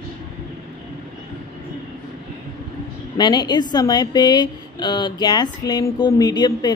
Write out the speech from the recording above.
मैंने इस समय पे गैस फ्लेम को मीडियम पे।